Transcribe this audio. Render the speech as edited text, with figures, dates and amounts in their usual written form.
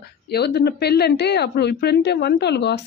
ఎవరిదన్నా పెళ్ళి అంటే అప్పుడు, ఇప్పుడంటే వంటోళ్ళు.